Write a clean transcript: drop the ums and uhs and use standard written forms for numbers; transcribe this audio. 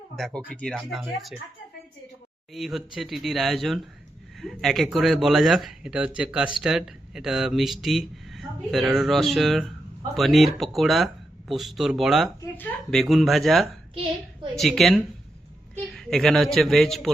দেখো কি কি রান্না হয়েছে। এই হচ্ছে টিটির আয়োজন, এক এক করে বলা যাক। এটা হচ্ছে কাস্টার্ড, এটা মিষ্টি, ফেরেরো রসার, পনির পকোড়া, পোস্তর বড়া, বেগুন ভাজা, চিকেন, এখানে হচ্ছে ভেজ।